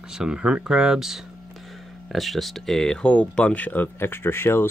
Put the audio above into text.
Some hermit crabs. That's just a whole bunch of extra shells.